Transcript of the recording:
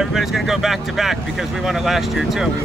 Everybody's going to go back to back because we won it last year too. We